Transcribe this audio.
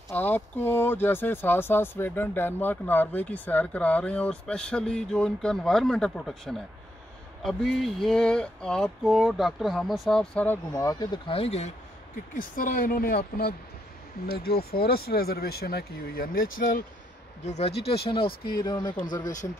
आपको जैसे साथ साथ स्वीडन, डेनमार्क, नॉर्वे की सैर करा रहे हैं और स्पेशली जो इनका एनवायरमेंटल प्रोटेक्शन है, अभी ये आपको डॉक्टर हामिद साहब सारा घुमा के दिखाएंगे कि किस तरह इन्होंने अपना जो फॉरेस्ट रिजर्वेशन है की हुई है, नेचुरल जो वेजिटेशन है उसकी इन्होंने कंजर्वेशन।